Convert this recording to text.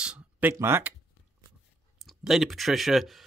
Big Mac, Lady Patricia.